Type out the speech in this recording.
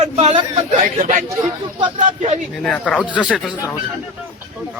पालकमंत्र्यांनी त्यांची ही चूक पदरात घ्यावी. नाही, आता राहू दे, जसं आहे तसंच राहू दे.